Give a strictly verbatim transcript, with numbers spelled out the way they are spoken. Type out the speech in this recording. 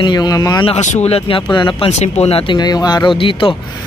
Yung mga nakasulat nga po na napansin po natin ngayong araw dito.